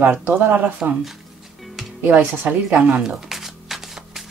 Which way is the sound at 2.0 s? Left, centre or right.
Right.